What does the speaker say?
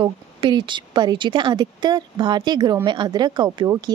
परिचित है। अधिकतर भारतीय घरों में अदरक का उपयोग किया।